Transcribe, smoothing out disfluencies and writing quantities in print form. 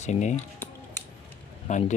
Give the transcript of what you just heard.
Sini lanjut.